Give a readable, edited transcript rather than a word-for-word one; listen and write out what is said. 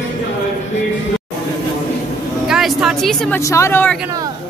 Guys, Tatis and Machado are gonna